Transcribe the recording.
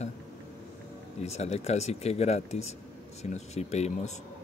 Y sale casi que gratis si pedimos.